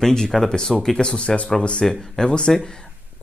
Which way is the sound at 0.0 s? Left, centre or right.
Centre.